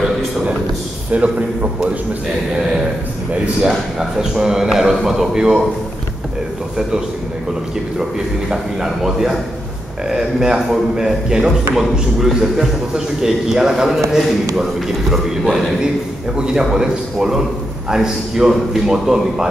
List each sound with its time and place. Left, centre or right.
1.1 s a man's voice: right
3.6 s a man's voice: centre
8.0 s a man's voice: centre
16.3 s a man's voice: centre